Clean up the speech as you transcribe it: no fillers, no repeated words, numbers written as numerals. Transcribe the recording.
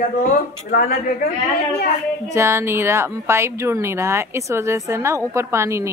जा नहीं रहा, पाइप जुड़ नहीं रहा है, इस वजह से ना ऊपर पानी नहीं।